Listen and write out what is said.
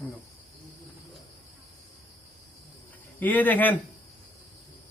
এই দেখেন।